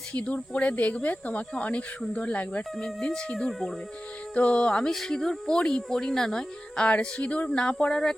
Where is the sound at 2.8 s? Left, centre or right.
Centre.